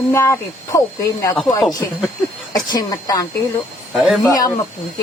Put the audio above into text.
မြားတွေဖုတ်ပေးမယ်။ အခုအချိန်မတန်သေးလို့။ မီးမပူသ